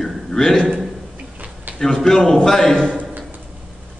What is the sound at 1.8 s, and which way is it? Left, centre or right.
Speech, centre.